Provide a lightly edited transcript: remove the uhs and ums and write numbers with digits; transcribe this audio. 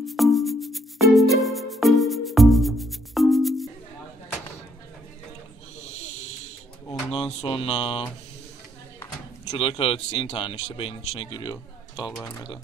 Ondan sonra şurada carotis interna işte beynin içine giriyor dal vermeden.